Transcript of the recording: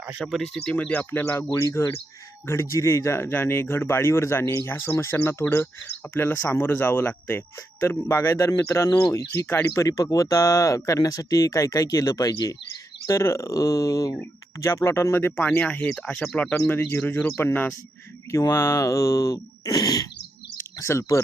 अशा परिस्थितीमध्ये आपल्याला गोळीघड, घडजिरे जाणे, घड बाळीवर जाणे ह्या समस्यांना थोडं आपल्याला सामोरं जावं लागतं आहे. तर बागायतदार मित्रांनो, ही काडी परिपक्वता करण्यासाठी काय काय केलं पाहिजे? तर ज्या प्लॉटांमध्ये पाणी आहेत अशा प्लॉटांमध्ये 0-0-50 किंवा सल्फर.